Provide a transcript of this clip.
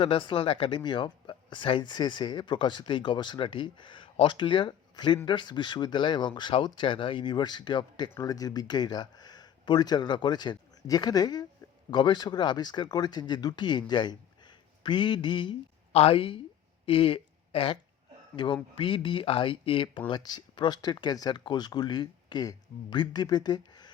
National academy of সায়েন্সেসে প্রকাশিত এই গবেষণাটি অস্ট্রেলিয়ার ফ্লিন্ডার্স বিশ্ববিদ্যালয় এবং south China university of টেকনোলজির বিজ্ঞানীরা পরিচালনা করেছেন, যেখানে গবেষকরা আবিষ্কার করেছেন যে দুটি এনজাইম PDIA1 এবং PDIA5 prostate cancer কোষগুলিকে বৃদ্ধি পেতে।